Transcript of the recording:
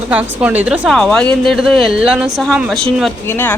ಹಾಕ್ಸ್ಕೊಂಡಿದ್ರು. So ಅವಾಗಿಂದ ಹಿಡಿದು ಎಲ್ಲನೂ ಸಹ ಮಷಿನ್ ವರ್ಕ್ಗೆ.